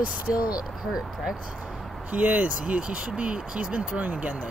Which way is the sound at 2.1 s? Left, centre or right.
Right.